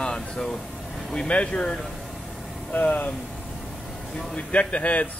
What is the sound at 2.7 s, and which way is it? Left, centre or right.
Speech, left.